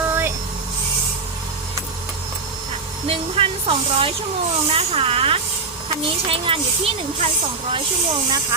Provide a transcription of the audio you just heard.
ย 1,200 ชั่วโมงนะคะ คันนี้ใช้งานอยู่ที่ 1,200 ชั่วโมงนะคะ